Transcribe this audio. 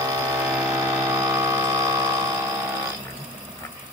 (no speech)